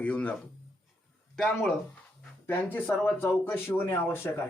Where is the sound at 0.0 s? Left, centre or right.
Centre.